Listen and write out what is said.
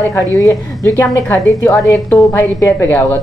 खड़ी हुई है जो कि हमने खरीदी थी, और एक तो भाई रिपेयर पे गया होगा।